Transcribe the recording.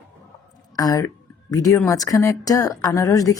আর ভিডিওর মাঝখানে একটা আনারস দেখে।